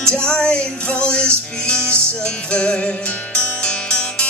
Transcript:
Dying for this piece of earth.